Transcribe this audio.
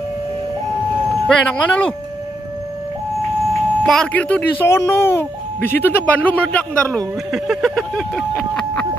Weh, enak mana lu? Parkir tuh di sono. Di situ tuh ban lu meledak ntar lu.